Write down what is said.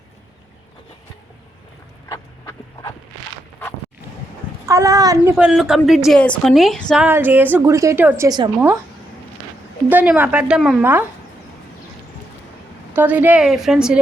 అలా అన్ని పనులు కంప్లీట్ చేసుకొని స్నానాలు చేసి గుడికి అయితే వచ్చేసాము. ఇద్దండి మా పెద్దమ్మమ్మ. తర్వాత ఇదే ఫ్రెండ్స్, ఇదే.